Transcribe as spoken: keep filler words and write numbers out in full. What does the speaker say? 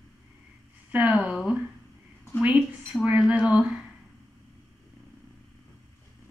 So weights were a little